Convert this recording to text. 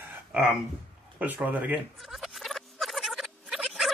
Let's try that again.